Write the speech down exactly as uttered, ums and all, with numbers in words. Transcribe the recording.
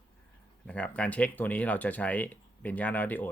นะครับการเช็คตัวนี้เราจะใช้เป็นย่านไดโอด.